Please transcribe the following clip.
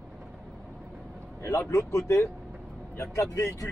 Et là, de l'autre côté, il y a 4 véhicules.